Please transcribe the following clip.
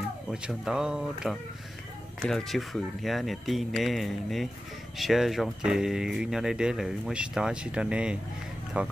Ua tsaug ntau rau tij laug Tswb Fwm thiab niam tij neb, neb siab zoo ces wb nyob deb deb lawm wb muab tsis tau dab tsi rau neb. Thov.